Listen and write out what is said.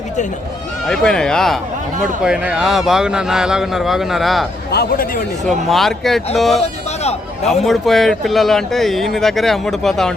అయిపోయినాయా? అమ్ముడు పోయినాయి. బాగున్నా, ఎలాగున్నారు? బాగున్నారా? సో మార్కెట్లో అమ్ముడు పోయే పిల్లలు అంటే ఈయన దగ్గరే అమ్ముడు పోతా.